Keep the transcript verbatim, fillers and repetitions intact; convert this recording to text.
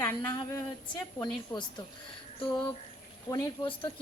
রান্না হবে হচ্ছে পনির পোস্ত। তো পনির পোস্ত।